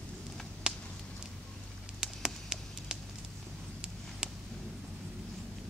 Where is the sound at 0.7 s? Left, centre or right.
Centre.